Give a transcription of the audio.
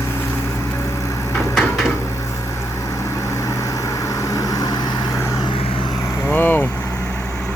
Wow.